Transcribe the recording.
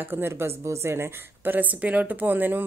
ഒരു ബസ്ബൂസയാണ്. അപ്പോൾ റെസിപ്പിയിലോട്ട് പോകുന്നതിന് മുമ്പ്